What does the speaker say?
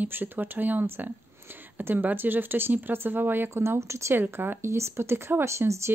Przytłaczające. A tym bardziej, że wcześniej pracowała jako nauczycielka i spotykała się z